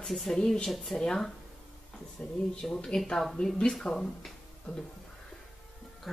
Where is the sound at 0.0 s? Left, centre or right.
Centre.